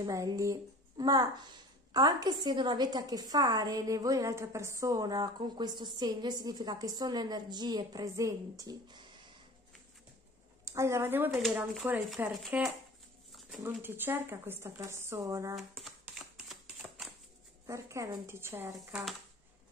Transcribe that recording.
Gemelli, ma anche se non avete a che fare né voi né l'altra persona con questo segno, significa che sono le energie presenti. Allora andiamo a vedere ancora il perché non ti cerca questa persona. Perché non ti cerca?